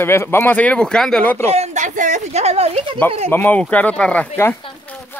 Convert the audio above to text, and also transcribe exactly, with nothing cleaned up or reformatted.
Vamos a seguir buscando el otro. Quieren darse besos, ya se lo dije. Va, vamos a buscar otra rasca.